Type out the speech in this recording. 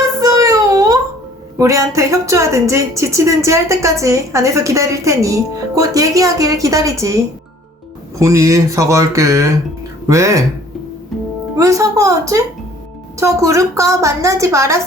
알았어요. 우리한테 협조하든지 지치든지 할 때까지 안에서 기다릴 테니 곧 얘기하길 기다리지. 포니 사과할게. 왜? 왜 사과하지? 저 그룹과 만나지 말았.